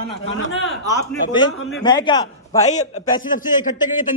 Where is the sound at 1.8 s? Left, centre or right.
Centre.